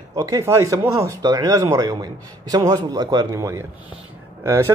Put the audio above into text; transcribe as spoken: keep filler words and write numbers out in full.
Okay، فهذه يسموها hospital، يعني لازم ورا يومين، يسموها hospital acquired pneumonia. آه.